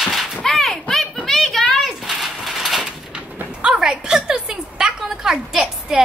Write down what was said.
Hey, wait for me, guys! All right, put those things back on the car, dipstick.